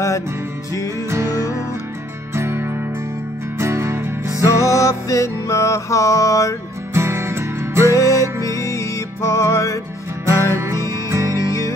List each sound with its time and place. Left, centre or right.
2.3 s music: right
4.6 s mantra: left
6.9 s music: right
7.9 s music: left
10.2 s music: right